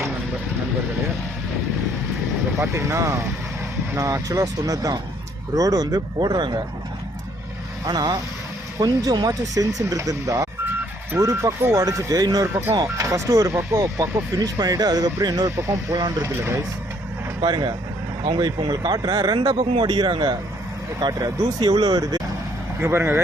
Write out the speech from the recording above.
நண்பர்களே, இப்போ பார்த்தீங்கன்னா நான் ஆக்சுவலாக சொன்னது தான், ரோடு வந்து போடுறாங்க. ஆனால் கொஞ்சமாச்சும் சென்ஸ்ன்றது இருந்தால் ஒரு பக்கம் உடச்சிட்டு இன்னொரு பக்கம் ஃபஸ்ட்டு ஒரு பக்கம் ஃபினிஷ் பண்ணிவிட்டு அதுக்கப்புறம் இன்னொரு பக்கம் போகலான்றது இல்லை கைஸ். பாருங்கள், அவங்க இப்போ உங்களுக்கு காட்டுறேன், ரெண்டு பக்கமும் உடைக்கிறாங்க. காட்டுறேன் தூசி எவ்வளோ வருது இங்கே பாருங்கள்.